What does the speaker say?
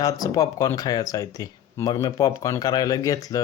हातचं पॉपकॉर्न खायचं आहे ते. मग मी पॉपकॉर्न करायला घेतलं.